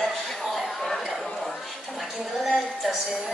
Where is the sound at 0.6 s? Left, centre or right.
Centre.